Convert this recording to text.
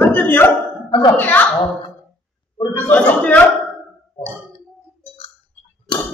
한 점이요? 한 점. 어. 우리 아, 진짜요?